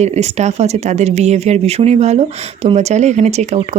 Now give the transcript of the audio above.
Staff আছে তাদের behaviour ভীষণই ভালো। তোমরা চাইলে এখানে চেক আউট।